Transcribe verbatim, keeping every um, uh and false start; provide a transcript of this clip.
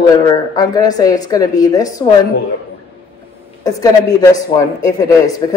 Liver. I'm gonna say it's gonna be this one. Hold it up more. It's gonna be this one, if it is, because